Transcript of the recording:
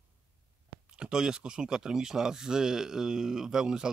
To jest koszulka termiczna z wełny z